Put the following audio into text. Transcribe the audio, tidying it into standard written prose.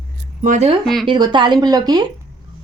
మధు, ఇదిగో తాలింపుల్లోకి.